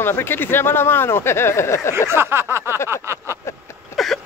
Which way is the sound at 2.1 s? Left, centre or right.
Right.